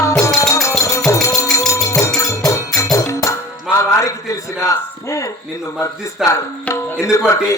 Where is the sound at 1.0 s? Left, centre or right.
Left.